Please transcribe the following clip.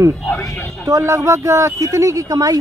तो लगभग कितनी की कमाई?